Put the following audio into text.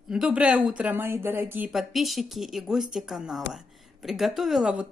Доброе утро, мои дорогие подписчики и гости канала. Приготовила вот